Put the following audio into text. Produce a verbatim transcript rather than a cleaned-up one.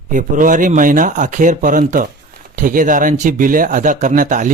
February महिना अखेरपर्यंत ठेकेदारांची बिले अदा करण्यात आली.